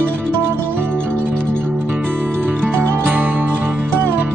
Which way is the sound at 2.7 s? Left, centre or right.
Right.